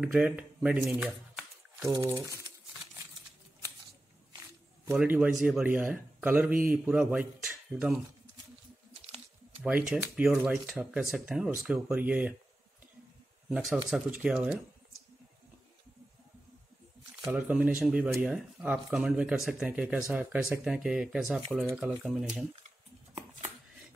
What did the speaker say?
Grade made in India. तो quality wise ये बढ़िया है। कलर भी पूरा वाइट, एकदम वाइट है, प्योर वाइट आप कह सकते हैं। और उसके ऊपर ये नक्शा वक्शा कुछ किया हुआ है। कलर कॉम्बिनेशन भी बढ़िया है। आप कमेंट में कर सकते हैं कि कैसा, कह सकते हैं कि कैसा आपको लगा कलर कॉम्बिनेशन।